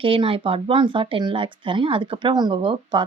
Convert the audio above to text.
நான் இப்போ அட்வான்ஸாக 10 லேக்ஸ் தரேன். அதுக்கப்புறம் உங்கள் ஒர்க் பார்த்து.